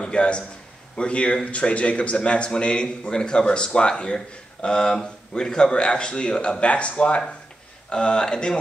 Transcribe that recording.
You guys, we're here, Trey Jacobs at Max 180. We're going to cover a squat here. We're going to cover actually a back squat, and then we'll